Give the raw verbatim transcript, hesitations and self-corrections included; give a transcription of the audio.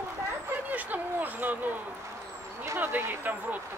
Ну, конечно, можно, но не надо ей там в рот.